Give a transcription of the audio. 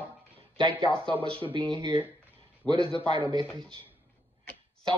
Thank y'all so much for being here. What is the final message? So